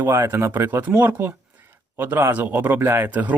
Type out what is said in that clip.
Наприклад, моркву, одразу обробляєте ґрунт.